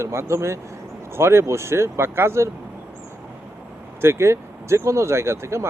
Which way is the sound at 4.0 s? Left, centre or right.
Right.